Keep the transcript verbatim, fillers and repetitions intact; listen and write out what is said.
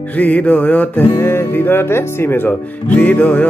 হৃদয়তে, হৃদয়তে C major, Hridoy.